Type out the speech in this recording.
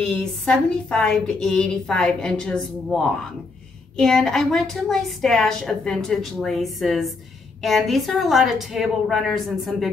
75 to 85 inches long. And I went to my stash of vintage laces, and these are a lot of table runners and some big